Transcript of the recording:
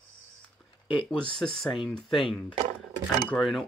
It was the same thing. And growing up